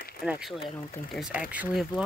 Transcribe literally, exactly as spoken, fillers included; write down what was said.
And actually, I don't think there's actually a vlog.